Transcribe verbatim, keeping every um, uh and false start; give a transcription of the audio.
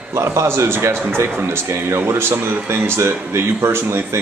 A lot of positives you guys can take from this game. You know, what are some of the things that, that you personally think